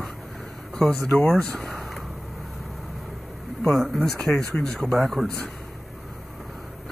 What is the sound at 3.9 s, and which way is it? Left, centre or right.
A man's voice, centre.